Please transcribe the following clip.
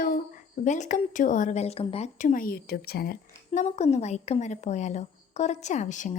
Welcome to or welcome back to my YouTube channel. നമുക്കൊന്ന് വൈക്കം വരെ പോയാലോ? കുറച്ച് ആവശ്യങ്ങൾ.